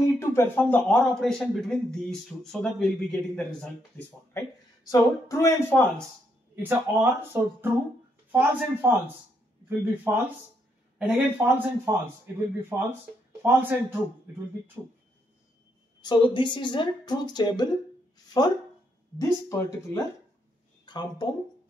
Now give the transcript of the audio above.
Need to perform the OR operation between these two, so that we'll be getting the result, this one, right? So true and false, it's a OR, so true, false and false, it will be false, and again false and false, it will be false, false and true, it will be true. So this is the truth table for this particular compound.